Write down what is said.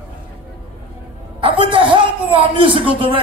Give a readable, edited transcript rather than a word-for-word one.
And with the help of our musical director,